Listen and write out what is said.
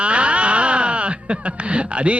అది.